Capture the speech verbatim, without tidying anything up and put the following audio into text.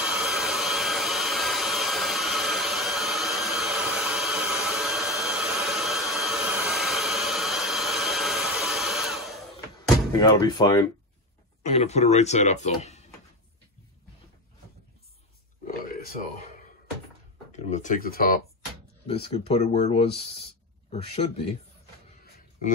I think that'll be fine. I'm gonna put it right side up though. Okay, so I'm gonna take the top, basically put it where it was or should be. And